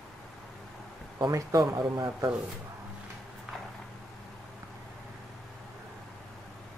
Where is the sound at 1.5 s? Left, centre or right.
Right.